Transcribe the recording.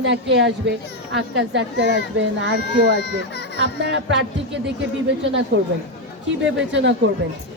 না কে আসবে, আক্কাস ডাক্তার আসবেন আর কেউ আসবে। আপনারা প্রার্থীকে দেখে বিবেচনা করবেন। কি বিবেচনা করবেন?